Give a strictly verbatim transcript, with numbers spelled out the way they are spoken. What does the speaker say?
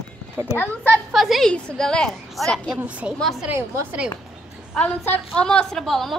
Cadê? Ela não sabe fazer isso, galera. Olha aqui. Eu não sei. Mostra eu, mostra eu. Ela não sabe. Ó, mostra a bola, mostra.